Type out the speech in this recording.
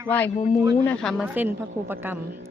ไหว้หัวหมูนะคะ มาเส้นพระครูประกรรม